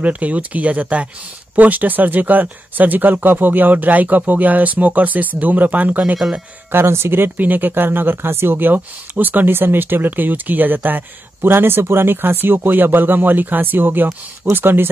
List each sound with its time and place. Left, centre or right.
0.0 s speech: right
6.7 s speech: right
7.3 s speech: right